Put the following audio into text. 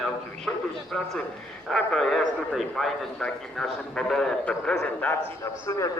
Nauczył siedzieć w pracy, a to jest tutaj fajnym takim naszym modelem do prezentacji. No w sumie.